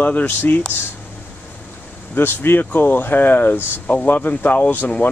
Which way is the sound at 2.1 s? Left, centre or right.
Left.